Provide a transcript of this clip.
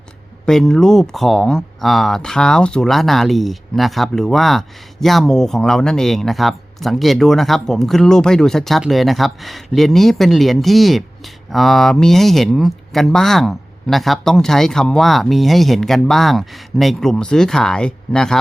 เป็นรูปของ ท้าวสุรนารีนะครับ หรือว่าย่าโมของเรานั่นเองนะครับ สังเกตดูนะครับ ผมขึ้นรูปให้ดูชัดๆเลยนะครับ เหรียญนี้เป็นเหรียญที่ มีให้เห็นกันบ้างนะครับ ต้องใช้คำว่ามีให้เห็นกันบ้างในกลุ่มซื้อขายนะครับ